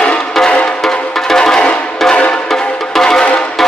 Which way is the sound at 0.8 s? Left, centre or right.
Centre.